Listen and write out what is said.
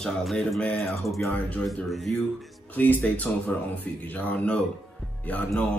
Y'all later, man. I hope y'all enjoyed the review. Please stay tuned for the on feet, because y'all know.